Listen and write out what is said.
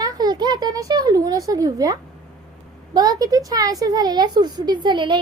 हलक्या हाताने असे हलवून असं घेऊया. बघा किती छान असे झालेले आहे, सुटसुटीत झालेले आहे.